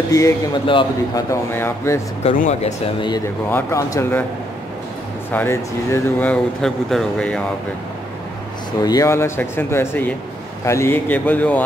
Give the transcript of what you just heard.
ये कि मतलब आपको दिखाता हूँ मैं यहाँ पे करूँगा कैसे मैं, ये देखो वहाँ काम चल रहा है, सारे चीज़ें जो है उथर पुथर हो गई है वहाँ पे। सो ये वाला सेक्शन तो ऐसे ही है, खाली ये केबल जो।